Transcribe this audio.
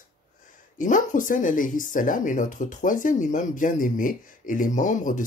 Imam Hussein alayhi salam est notre troisième imam bien-aimé et les membres de